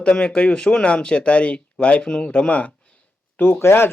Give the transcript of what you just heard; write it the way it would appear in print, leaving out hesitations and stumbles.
તમે કહ્યું, શું નામ છે તારી વાઈફનું? રમા. તું કયા?